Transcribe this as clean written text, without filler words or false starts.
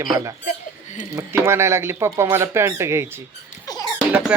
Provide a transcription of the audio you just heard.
मला. मग ती म्हणायला लागली, पप्पा, मला पॅन्ट घ्यायची. तिला.